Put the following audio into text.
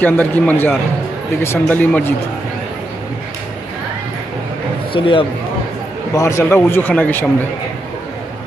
के अंदर की मंजार देखिए, संदली मस्जिद। चलिए अब बाहर चल रहा है वुजू खाना के सामने।